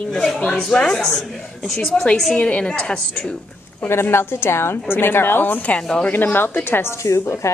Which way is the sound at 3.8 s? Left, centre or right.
Left.